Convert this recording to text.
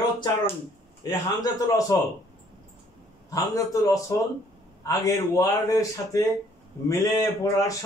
উচ্চারণ এই হামজাতুল ওসল, হামজাতুল ওসল আগের ওয়ার্ডের সাথে মিলে পড়ার।